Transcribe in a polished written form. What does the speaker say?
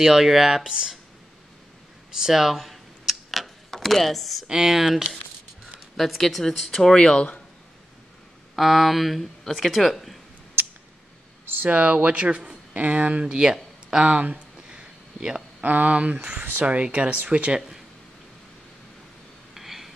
All your apps. So, yes, and let's get to the tutorial. Let's get to it. So, what's your, and yeah, sorry, gotta switch it.